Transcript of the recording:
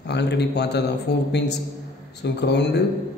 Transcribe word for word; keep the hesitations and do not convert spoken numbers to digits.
Already பார்த்தா தான் four pins. So ground.